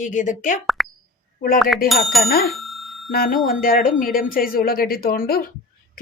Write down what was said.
ಈಗ ಇದಕ್ಕೆ ಉಳ್ಳಾಗಡ್ಡಿ ಹಾಕೋಣ. ನಾನು ಒಂದೆರಡು ಮೀಡಿಯಮ್ ಸೈಜ್ ಉಳ್ಳಾಗಡ್ಡಿ ತೊಗೊಂಡು.